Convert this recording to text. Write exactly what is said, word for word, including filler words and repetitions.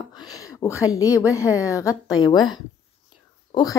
وخليوه غطيوه. وخ.